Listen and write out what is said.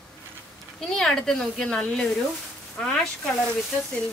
ഇനി അടുത്ത് നോക്കിയാൽ നല്ലൊരു ash colour with silver.